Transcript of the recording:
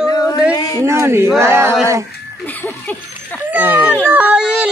Noni.